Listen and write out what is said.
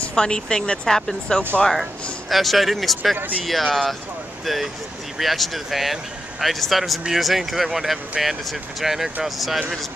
Funny thing that's happened so far? Actually, I didn't expect the reaction to the van. I just thought it was amusing because I wanted to have a van that said vagina across the side of it. It's